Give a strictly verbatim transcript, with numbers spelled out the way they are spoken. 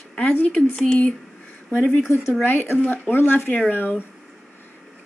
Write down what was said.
As you can see, whenever you click the right and le- or left arrow,